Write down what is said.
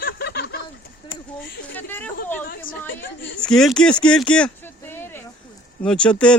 Чотири голки має. Скільки, скільки? Чотири. Ну, 4.